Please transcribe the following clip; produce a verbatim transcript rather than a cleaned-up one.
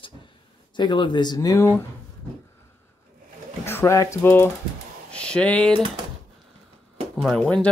Take a look at this new retractable shade for my window.